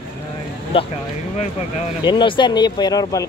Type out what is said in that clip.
దా. 20 రూపాయలు కావాలా? ఎన్ని వస్తాయి అన్ని 20 రూపాయలు.